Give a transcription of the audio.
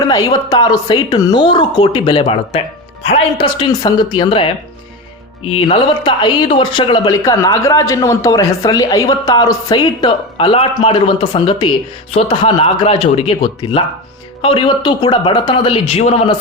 56 site 100 ಕೋಟಿ ಬೆಲೆ ಬಾಳುತ್ತೆ. ಬಹಳ ಇಂಟ್ರೆಸ್ಟಿಂಗ್ ಸಂಗತಿ ಅಂದರೆ, ಈ 45 ವರ್ಷಗಳ ಬಳಿಕ ನಾಗರಾಜ್ ಎನ್ನುವಂಥವರ ಹೆಸರಲ್ಲಿ 56 ಸೈಟ್ ಅಲಾಟ್ ಮಾಡಿರುವಂಥ ಸಂಗತಿ ಸ್ವತಃ ನಾಗರಾಜ್ ಅವರಿಗೆ ಗೊತ್ತಿಲ್ಲ. ಅವರು ಇವತ್ತು ಕೂಡ ಬಡತನದಲ್ಲಿ ಜೀವನವನ್ನು.